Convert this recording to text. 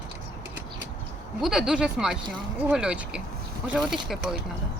Буде дуже смачно. Угольочки. Може, водичкою полить треба?